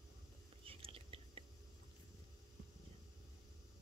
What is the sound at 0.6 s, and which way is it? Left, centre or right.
Whispering, right.